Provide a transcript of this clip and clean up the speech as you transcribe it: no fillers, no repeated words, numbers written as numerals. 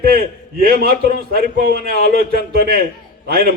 ఏ మాత్రం సరిపోవనే ఆలోచనతోనే ఆయన.